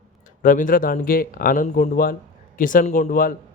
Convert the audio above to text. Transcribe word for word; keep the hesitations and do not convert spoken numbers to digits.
Ravindra Dandge, Anand Gondwal, Kisan Gondwal.